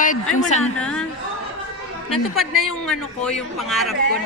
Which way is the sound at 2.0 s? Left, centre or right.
Centre.